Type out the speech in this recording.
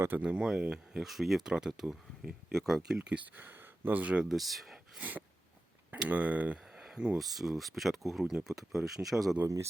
Втрати немає. Якщо є втрати, то яка кількість? У нас вже десь ну, з початку грудня по теперішній час за 2 місяці.